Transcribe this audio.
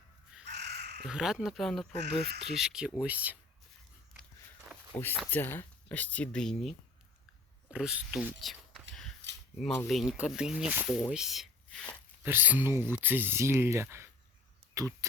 Град, напевно, побив трішки ось. Ось ці дині ростуть. Маленька диня, ось. Тепер знову це зілля. Тут.